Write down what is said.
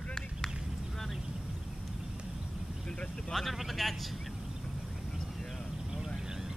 Running. You can trust the Watch out for the catch. Yeah.